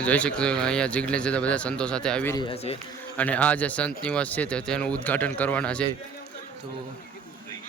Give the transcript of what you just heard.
જોઈ શકશો કે અહીંયા જિજ્ઞેશ દાદા બધા સંતો સાથે આવી રહ્યા છે અને આ જે સંત નિવાસ છે તેનું ઉદ્ઘાટન કરવાના છે. તો.